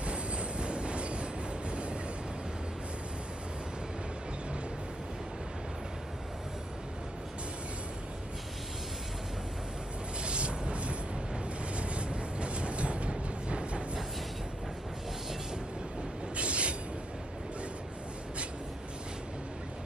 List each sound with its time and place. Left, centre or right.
0.0 s train: right
10.2 s a sound: right
11.7 s vehicle: right
16.3 s train: right